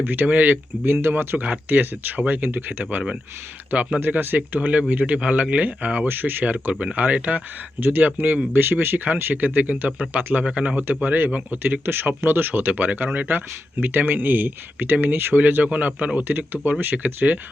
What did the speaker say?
ভিটামিনের এক বিন্দুমাত্র ঘাটতি আছে সবাই কিন্তু খেতে পারবেন। তো আপনাদের কাছে একটু হলে ভিডিওটি ভালো লাগলে অবশ্যই শেয়ার করবেন। আর এটা যদি আপনি বেশি বেশি খান সেক্ষেত্রে কিন্তু আপনার পাতলা পায়খানা হতে পারে এবং অতিরিক্ত স্বপ্নদোষ হতে পারে, কারণ এটা ভিটামিন ই শরীরে যখন আপনার অতিরিক্ত পড়বে সেক্ষেত্রে।